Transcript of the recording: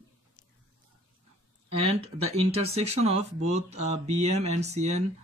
And the intersection of both BM and CN.